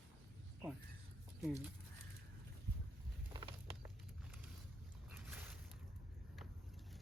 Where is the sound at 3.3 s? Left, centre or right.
Centre.